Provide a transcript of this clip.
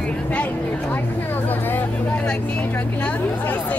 If I get drunk enough, I'll